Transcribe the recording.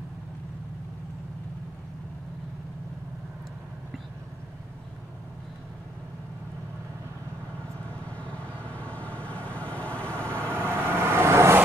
(no speech)